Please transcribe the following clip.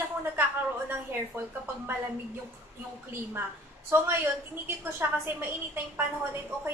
Ako nagkakaroon ng hair fall kapag malamig yung klima. So ngayon, tinigil ko siya kasi mainit na yung panahon and okay.